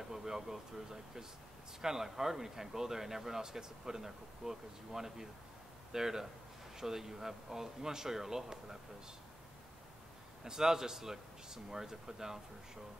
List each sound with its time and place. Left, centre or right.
0.1 s a sound: centre
1.8 s speech: centre
10.4 s speech: centre